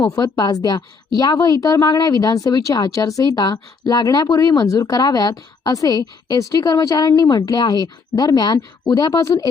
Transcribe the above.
मोफत पास द्या. या व इतर मागण्या विधानसभेची आचारसंहिता लागण्यापूर्वी मंजूर कराव्यात, असे एसटी कर्मचाऱ्यांनी म्हटले आहे. दरम्यान उद्यापासून.